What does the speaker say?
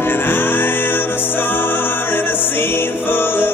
And I am a star in a scene full of.